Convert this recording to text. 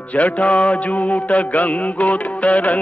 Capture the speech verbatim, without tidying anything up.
ಜಟಾಜೂಟ ಗಂಗೋತ್ತರ.